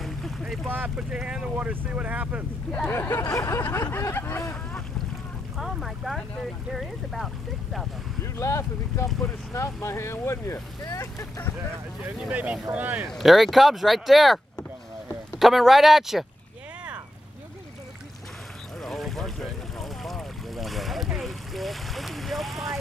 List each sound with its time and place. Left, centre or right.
0.0 s boat: centre
0.7 s speech: right
0.9 s speech: centre
2.9 s speech: left
3.9 s speech: left
5.6 s speech: centre
8.2 s speech: left
12.3 s speech: centre
13.1 s speech: centre
18.8 s boat: centre